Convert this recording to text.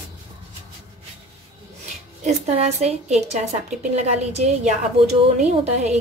इस तरह से एक चाहे सेफ्टी पिन लगा लीजिए, या अब वो जो नहीं होता है एक।